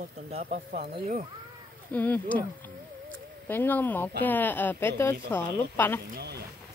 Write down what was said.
Ừ. Bé nó một cái bé tôi sợ lúc bạn.